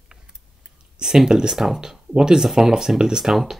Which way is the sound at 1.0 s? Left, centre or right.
Centre.